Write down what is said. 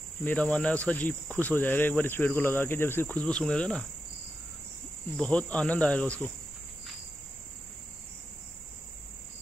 मेरा मानना है उसका जी खुश हो जाएगा एक बार इस पेड़ को लगा के, जब इसकी खुशबू सूंघेगा ना बहुत आनंद आएगा उसको।